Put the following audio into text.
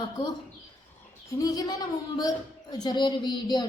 എണീക്കുന്നതിന് മുമ്പ് ചെറിയൊരു വീഡിയോ.